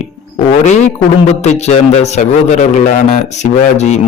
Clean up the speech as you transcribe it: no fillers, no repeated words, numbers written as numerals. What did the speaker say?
ஒரே குடும்பத்தைச் சேர்ந்த சகோதரர்களான சிவாஜி